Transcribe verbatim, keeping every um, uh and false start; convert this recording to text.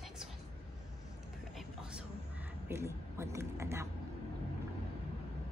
Next one. But I'm also really wanting a nap.